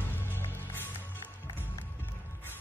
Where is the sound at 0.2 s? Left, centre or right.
Left.